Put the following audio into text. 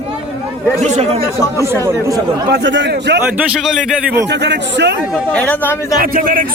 200 200 200 5100। 200 করলে দিয়ে দিব। 5100। 5100।